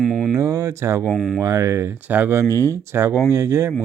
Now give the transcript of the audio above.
문어 자공왈, 자금이 자공에게.